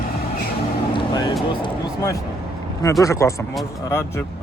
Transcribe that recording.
Та й досить, ну, смачно. Ну, дуже класно. Раджу.